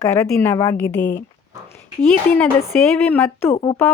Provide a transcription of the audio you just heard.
ದಿನವಾಗಿದೆ. ಈ ದಿನದ ಸೇವೆ ಮತ್ತು.